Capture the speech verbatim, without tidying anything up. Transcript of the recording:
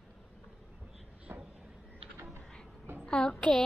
Okay.